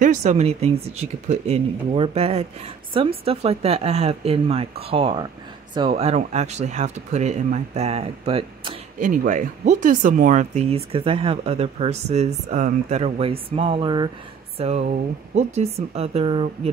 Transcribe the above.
There's so many things that you could put in your bag. Some stuff like that I have in my car, so I don't actually have to put it in my bag. But anyway, we'll do some more of these because I have other purses that are way smaller. So we'll do some other,